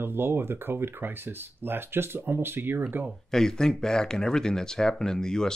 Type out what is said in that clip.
The low of the COVID crisis last just almost a year ago. Yeah, you think back and everything that's happened in the U.S.